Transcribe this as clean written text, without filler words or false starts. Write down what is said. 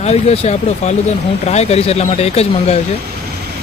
આવી ગયો છે આપણો ફાલુદો. હું ટ્રાય કરીશ એટલા માટે એક જ મંગાવ્યો છે.